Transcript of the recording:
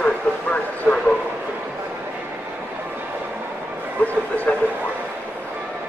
Here is the first servo complete. This is the second one.